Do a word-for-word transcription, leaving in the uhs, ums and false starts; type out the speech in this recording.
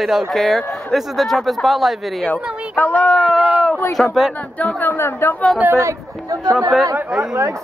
Don't care. This is the Trumpet Spotlight video. Hello! Trumpet. Wait, Don't film them. Don't film them. Don't film their legs. Don't film Trumpet. Their legs.